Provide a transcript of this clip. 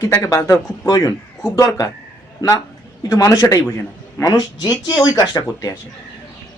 কি তাকে বাস দেওয়ার খুব প্রয়োজন, খুব দরকার? না, কিন্তু মানুষ সেটাই বোঝে না। মানুষ যেচে ওই কাজটা করতে আসে।